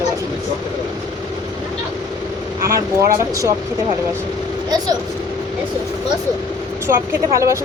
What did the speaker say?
আমার বর আবার চপ খেতে ভালোবাসে। এসো এসো বসো। চপ খেতে ভালোবাসে।